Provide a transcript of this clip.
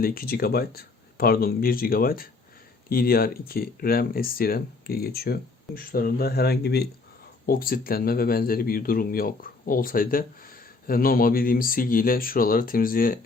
2 GB, pardon 1 GB DDR2 RAM, SDRAM diye geçiyor. Uçlarında herhangi bir oksitlenme ve benzeri bir durum yok. Olsaydı normal bildiğimiz silgiyle şuraları temizliğe.